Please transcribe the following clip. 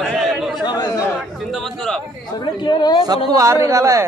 चिंता मत करो आप. सबको बाहर निकाला है.